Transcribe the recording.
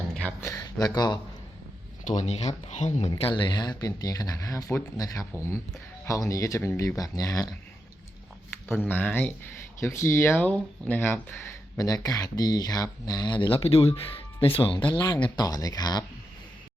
ครับ แล้วก็ ตัวนี้ครับห้องเหมือนกันเลยฮะเป็นเตียงขนาด 5 ฟุตนะครับผมห้องนี้ก็จะเป็นวิวแบบนี้ฮะ ต้นไม้ เขียวๆนะครับ บรรยากาศดีครับนะเดี๋ยวเราไปดูในส่วนของด้านล่างกันต่อเลยครับ